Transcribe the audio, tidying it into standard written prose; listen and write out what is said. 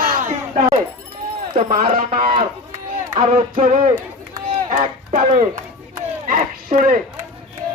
তোমার আমার আরো জোরে, এক তালে এক সুরে।